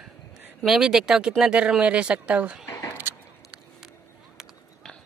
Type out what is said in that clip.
मैं भी देखता हूँ कितना देर में रह सकता हूँ।